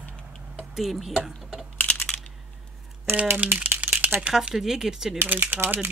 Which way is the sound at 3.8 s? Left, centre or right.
Right.